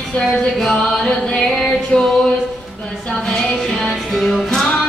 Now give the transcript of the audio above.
Serves the God of their choice, but salvation still comes.